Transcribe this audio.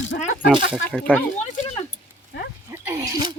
না, থাক থাক থাক।